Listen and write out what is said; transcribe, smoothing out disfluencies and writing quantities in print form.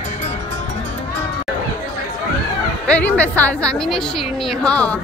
بریم به سرزمین شیرینی ها.